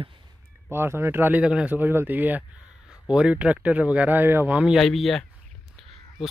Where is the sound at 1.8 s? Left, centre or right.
Right.